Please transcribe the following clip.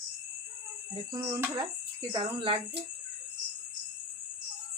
দেখুন বন্ধুরা, কি দারুণ লাগছে।